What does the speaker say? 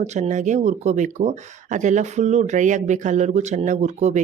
ಚೆನ್ನಾಗಿ ಹುರ್ಕೋಬೇಕು. ಅದೆಲ್ಲ ಫುಲ್ಲು ಡ್ರೈ ಆಗಬೇಕು, ಅಲ್ಲಿವರೆಗೂ ಚೆನ್ನಾಗಿ ಹುರ್ಕೋಬೇಕು.